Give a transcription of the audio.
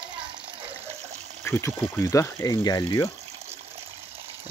Kötü kokuyu da engelliyor.